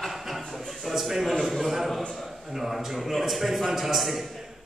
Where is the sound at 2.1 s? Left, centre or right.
Centre.